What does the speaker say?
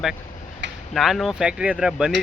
Back. ನಾನು factory ಹತ್ರ ಬಂದಿದ್ದೀನಿ.